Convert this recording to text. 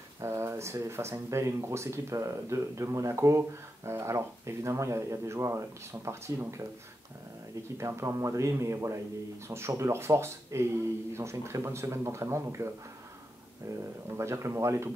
C'est face à une belle et une grosse équipe de Monaco. Alors évidemment, il y a des joueurs qui sont partis, donc l'équipe est un peu amoindrie, mais voilà, ils sont sûrs de leur force et ils ont fait une très bonne semaine d'entraînement. Donc on va dire que le moral est au